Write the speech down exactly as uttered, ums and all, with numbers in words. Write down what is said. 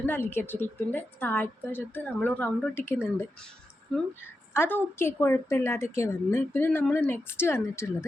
Alligator ക്ലിപ്പിന്റെ താഴ്വശത്ത് നമ്മൾ round ഒട്ടിക്കുന്നുണ്ട്. അതൊക്കെ കുഴപ്പമില്ലാതൊക്കെ വന്ന് പിന്നെ നമ്മൾ നെക്സ്റ്റ് വന്നിട്ടുള്ളത്.